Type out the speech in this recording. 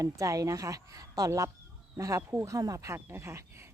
ใจนะคะต้อนรับนะคะผู้เข้ามาพักนะคะ